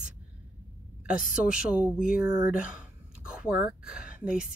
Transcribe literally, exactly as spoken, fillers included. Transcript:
a social weird quirk. They see